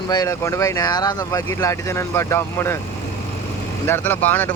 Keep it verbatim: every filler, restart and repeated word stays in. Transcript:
பையில கொண்டு போய் நேராக அந்த பக்கெட்டில் அடிச்சேன் நண்பா டம்முன்னு. இந்த இடத்துல பானட்.